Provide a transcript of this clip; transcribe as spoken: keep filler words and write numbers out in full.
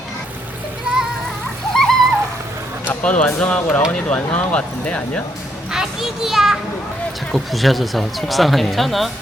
아빠도 완성하고 라온이도 완성한 것 같은데 아니야? 아직이야. 자꾸 부셔져서 속상하네요. 아, 괜찮아.